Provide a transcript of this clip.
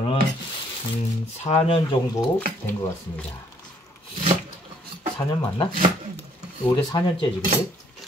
한 4년 정도 된 것 같습니다. 4년 맞나? 올해 4년째지, 그지?